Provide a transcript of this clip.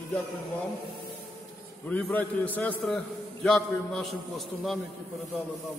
Дякуємо вам, дорогі браті і сестри, дякуємо нашим пластунам, які передали нам.